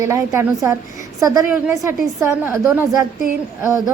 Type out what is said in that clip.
आहे. त्यानुसार सदर योजनेसाठी सन 2003.